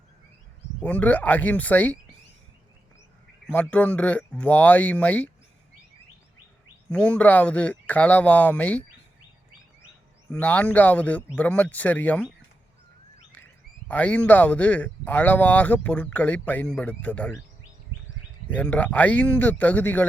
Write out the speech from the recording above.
ஒன்று அகிம்சை, மற்றொன்று வாய்மை, மூன்றாவது களவாமை, நான்காவது பிரம்மச்சரியம், ஐந்தாவது அளவாக பொருட்களை பயன்படுத்துதல் என்ற 5 தகுதிகளை.